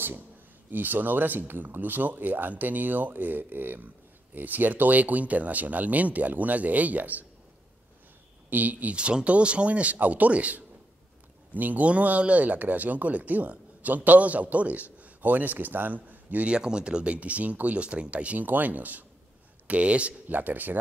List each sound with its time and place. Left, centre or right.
0.7 s speech: right
8.5 s speech: right
8.9 s speech: right
16.4 s speech: centre; by 20.8 s right